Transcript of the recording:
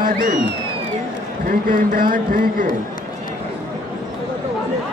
ठीक है इमरान, ठीक है।